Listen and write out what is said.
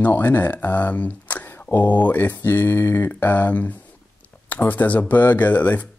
Not in it. Or if there's a burger that they've